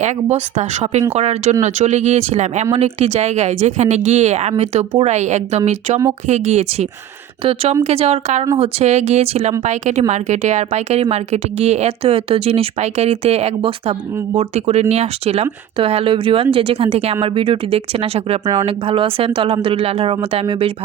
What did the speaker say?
এক বস্তা শপিং করার জন্য চলে গিয়েছিলাম এমন একটি জায়গায় যেখানে গিয়ে আমি তো পুরাই একদমই চমক খেয়ে গিয়েছি। তো চমকে যাওয়ার কারণ হচ্ছে গিয়েছিলাম পাইকারি মার্কেটে, আর পাইকারি মার্কেটে গিয়ে এত এত জিনিস পাইকারিতে এক বস্তা ভর্তি করে নিয়ে আসছিলাম। তো হ্যালো এভরিওয়ান, যে যেখান থেকে আমার ভিডিওটি দেখছেন আশা করি আপনারা অনেক ভালো আছেন। তো আলহামদুলিল্লাহ, আল্লাহর রহমতে আমিও বেশ।